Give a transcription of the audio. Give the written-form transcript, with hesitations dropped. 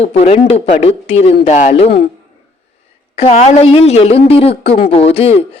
புரண்டு படுத்திருந்தாலும் காலையில் எழுந்திருக்கும் போது.